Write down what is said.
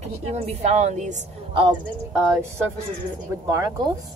Can even be found on these surfaces with barnacles.